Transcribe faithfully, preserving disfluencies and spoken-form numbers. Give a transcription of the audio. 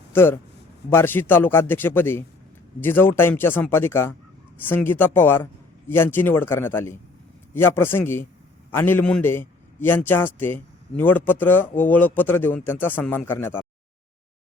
तर बार्शी तालुका अध्यक्षपदी जिजाऊ टाईमच्या संपादिका संगीता पवार यांची निवड करण्यात आली. या प्रसंगी अनिल मुंडे यांच्या हस्ते निवडपत्र व ओळखपत्र देऊन त्यांचा सन्मान करण्यात आला.